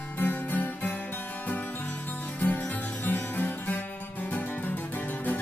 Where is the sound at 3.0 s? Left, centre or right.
Left.